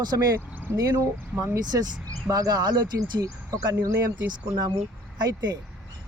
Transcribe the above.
కోసమే నేను మా మిస్సెస్ బాగా ఆలోచించి ఒక నిర్ణయం తీసుకున్నాము. అయితే.